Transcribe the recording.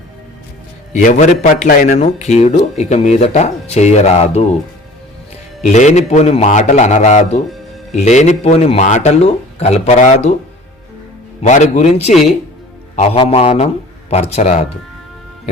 ఎవరి పట్ల అయినను కీడు ఇక మీదట చేయరాదు. లేనిపోని మాటలు అనరాదు, లేనిపోని మాటలు కలపరాదు, వారి గురించి అవమానం పరచరాదు.